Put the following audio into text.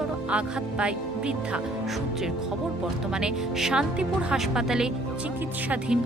আঘাত পায় বৃদ্ধা। সূত্রের খবর, বর্তমানে শান্তিপুর হাসপাতালে চিকিৎসাধীন।